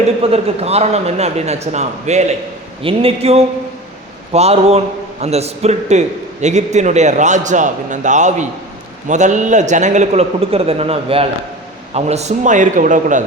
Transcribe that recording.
எடுப்பதற்கு காரணம் என்ன அப்படின்னாச்சுன்னா வேலை. இன்னைக்கும் பார்வோன் அந்த ஸ்பிரிட்டு, எகிப்தினுடைய ராஜாவின் அந்த ஆவி முதல்ல ஜனங்களுக்குள்ள கொடுக்கறது என்னன்னா வேலை. அவங்கள சும்மா இருக்க விடக்கூடாது.